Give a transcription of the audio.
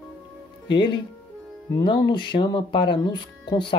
Ele não nos chama para nos